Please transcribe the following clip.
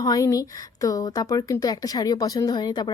হয়নি। তো তারপর কিন্তু একটা শাড়িও পছন্দ হয়নি। তারপর।